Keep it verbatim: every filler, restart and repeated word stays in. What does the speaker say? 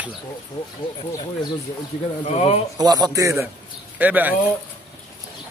فوق فوق فوق فوق فوق يا زوزو، انت جدع، انت يا زوزو. اوعى تحط إيدك، ابعد.